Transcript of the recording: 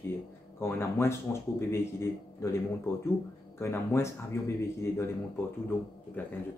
Kan ena mwins transpor pe veikile dan lemond partou, kan ena mwins avion pe veikile dan lemond partou, donk zot pe atenn zot